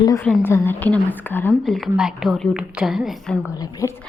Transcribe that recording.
Hello friends, అందరికీ నమస్కారం. Welcome back to our YouTube channel SN Gold Updates.